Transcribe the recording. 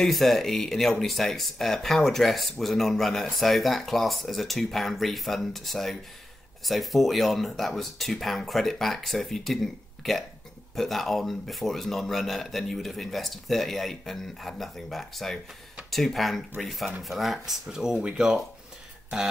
2:30 in the Albany Stakes. Power Dress was a non-runner, so that classed as a £2 refund. So 40 on, that was £2 credit back. So if you didn't put that on before it was a non-runner, then you would have invested 38 and had nothing back. So £2 refund for that was all we got.